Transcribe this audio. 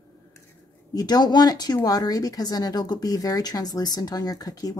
You don't want it too watery because then it'll be very translucent on your cookie.